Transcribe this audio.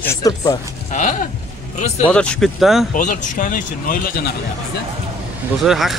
Tushib turibdi. Ha? Просто Bozor tushib ketdi, ha? Bozor tushgani uchun noilojana qilyapmiz-da. Do'stlar, haqiqatan.